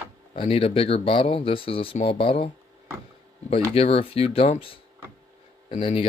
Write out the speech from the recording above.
I need a bigger bottle. This is a small bottle, but you give her a few dumps, and then you